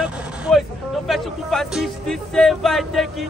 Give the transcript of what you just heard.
Pois não fecho com fascista e cê vai ter que.